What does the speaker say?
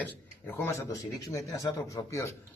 Ερχόμαστε να το στηρίξουμε γιατί είναι ένας άνθρωπος ο οποίος